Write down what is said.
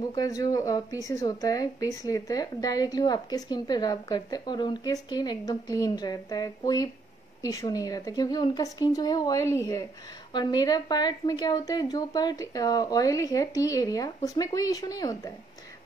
का जो पीसेस होता है, पीस लेते हैं, डायरेक्टली वो आपके स्किन पे रब करते हैं और उनके स्किन एकदम क्लीन रहता है, कोई इशू नहीं रहता, क्योंकि उनका स्किन जो है वो ऑयली है। और मेरा पार्ट में क्या होता है, जो पार्ट ऑयली है, टी एरिया, उसमें कोई इशू नहीं होता है।